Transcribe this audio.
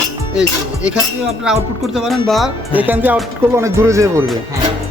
এই যে এখান দিয়ে আপনারা আউটপুট করতে পারেন, বা এখান দিয়ে আউটপুট করলে অনেক দূরে যেয়ে পড়বে। হ্যাঁ।